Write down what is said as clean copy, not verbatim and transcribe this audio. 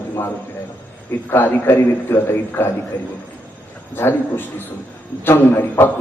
मारुती राहिला. इतका अधिकारी व्यक्ती होता, इतका अधिकारी व्यक्ती. झाली कुस्ती सुरू. जंगणारी पाकू.